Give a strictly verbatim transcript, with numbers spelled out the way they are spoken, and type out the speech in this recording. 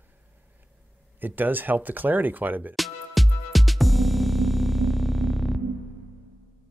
It does help the clarity quite a bit.